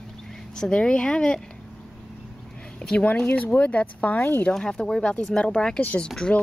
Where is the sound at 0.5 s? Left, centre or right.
Centre.